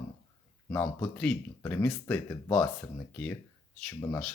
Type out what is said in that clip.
Нам потрібно перемістити два сірники, щоб наш